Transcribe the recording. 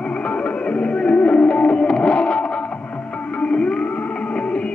(no speech)